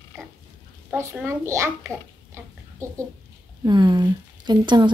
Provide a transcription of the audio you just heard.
Pas mandi agak takut dikit. Kencang.